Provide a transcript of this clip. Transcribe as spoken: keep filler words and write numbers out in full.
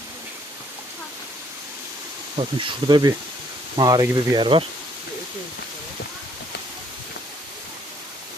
Bakın şurada bir mağara gibi bir yer var.